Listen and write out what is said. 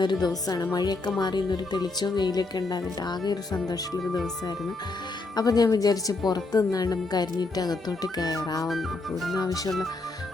ഒരു ദിവസമാണ്. മഴയൊക്കെ മാറി ഇന്നൊരു തെളിച്ചവും വെയിലൊക്കെ ഉണ്ടായിരുന്നിട്ട് ആകെ ഒരു സന്തോഷമുള്ളൊരു ദിവസമായിരുന്നു. അപ്പോൾ ഞാൻ വിചാരിച്ചു പുറത്ത് നിന്നാണ്ട് നമുക്ക് അരിഞ്ഞിട്ട് അകത്തോട്ട് കയറാമെന്ന്. അപ്പോൾ ഇവിടുന്ന് ആവശ്യമുള്ള